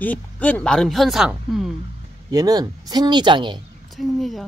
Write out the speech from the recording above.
잎끝 마름 현상. 얘는 생리장애. 생리장애.